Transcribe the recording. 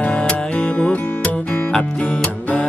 Abdi.